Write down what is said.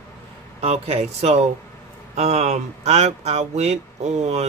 Okay, so I went on.